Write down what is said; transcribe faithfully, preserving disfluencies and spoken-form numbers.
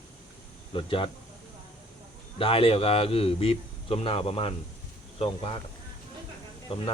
รสชาติ ได้เลยก็คือบีบส้มนาวประมาณ สองปาก ส้มนาว